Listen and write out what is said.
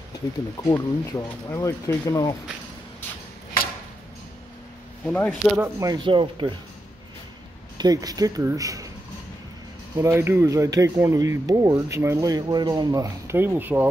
Taking a quarter inch off. I like taking off. When I set up myself to take stickers, what I do is I take one of these boards and I lay it right on the table saw.